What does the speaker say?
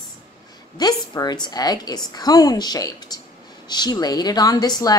This bird's egg is cone-shaped. She laid it on this ledge.